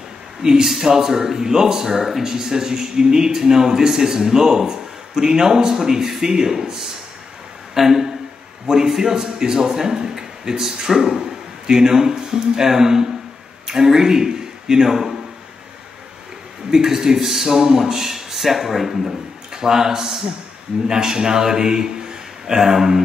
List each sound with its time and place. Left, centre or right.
0.4 s a man's voice: centre
16.7 s speech: centre
19.0 s a man's voice: centre